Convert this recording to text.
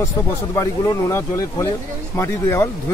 সমস্ত বসত বাড়িগুলো নোনা জলের ফলে মাটির দেওয়াল।